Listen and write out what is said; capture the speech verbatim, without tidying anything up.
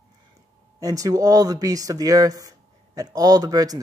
And to all the beasts of the earth, and all the birds in the